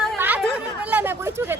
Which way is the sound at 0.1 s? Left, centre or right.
Centre.